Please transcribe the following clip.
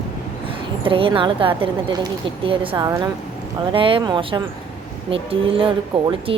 ഇത്രയും നാൾ കാത്തിരുന്നിട്ട് എനിക്ക് കിട്ടിയൊരു സാധനം വളരെ മോശം മെറ്റീരിയൽ, ഒരു ക്വാളിറ്റി.